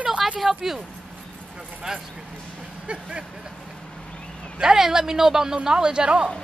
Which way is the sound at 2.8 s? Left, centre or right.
Right.